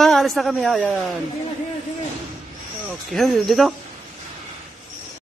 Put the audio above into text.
Alis na kami ha. Ayan. Okay, dito.